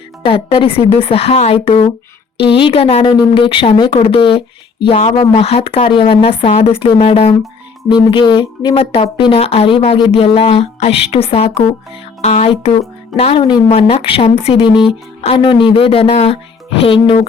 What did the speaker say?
ತತ್ತರಿಸಿದ್ದು ಸಹ ಆಯಿತು. ಈಗ ನಾನು ನಿಮಗೆ ಕ್ಷಮೆ ಕೊಡದೆ ಯಾವ ಮಹತ್ ಕಾರ್ಯವನ್ನ ಸಾಧಿಸ್ಲಿ ಮೇಡಮ್? ನಿಮಗೆ ನಿಮ್ಮ ತಪ್ಪಿನ ಅರಿವಾಗಿದೆಯಲ್ಲ, ಅಷ್ಟು ಸಾಕು. ಆಯಿತು, ನಾನು ನಿಮ್ಮನ್ನ ಕ್ಷಮಿಸಿದ್ದೀನಿ ಅನ್ನೋ ನಿವೇದನ ಹೆಣ್ಣು.